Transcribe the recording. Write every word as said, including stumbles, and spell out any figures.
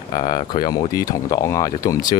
誒佢有冇啲同黨啊，亦都唔知。